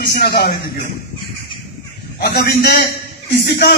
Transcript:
Yürüyüşüne davet ediyorum. Akabinde İstiklal